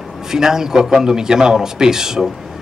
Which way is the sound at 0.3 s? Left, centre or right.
Centre.